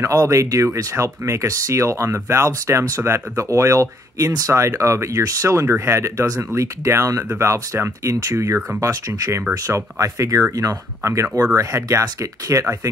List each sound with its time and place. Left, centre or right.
0.0 s speech: right
11.0 s speech: right